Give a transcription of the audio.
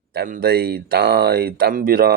தந்தை, தாய், தம்பிரான்.